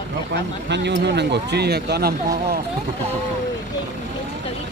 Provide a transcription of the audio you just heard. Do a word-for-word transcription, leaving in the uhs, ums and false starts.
Có quán hắn nhung nó năng của chi có năm ho.